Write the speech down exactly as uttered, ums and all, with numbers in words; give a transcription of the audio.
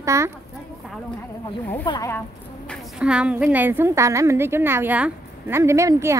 Ta? Xuống tàu luôn hả? Để ngồi vô ngủ có lại không? Không, cái này xuống tàu nãy mình đi chỗ nào vậy? Nãy mình đi mấy bên kia.